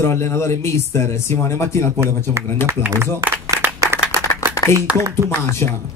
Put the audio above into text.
Allenatore mister Simone Mattina, al quale facciamo un grande applauso, e in contumacia.